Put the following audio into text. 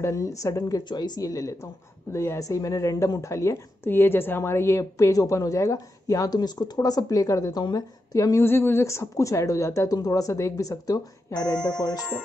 Sudden gate choice ये ले लेता हूँ, मतलब ये ऐसे ही मैंने रैंडम उठा लिया। तो ये जैसे हमारा ये पेज ओपन हो जाएगा, यहाँ तुम इसको थोड़ा सा प्ले कर देता हूँ मैं, तो यहाँ म्यूजिक व्यूजिक सब कुछ ऐड हो जाता है, तुम थोड़ा सा देख भी सकते हो यहाँ रेंडर फॉरेस्ट का।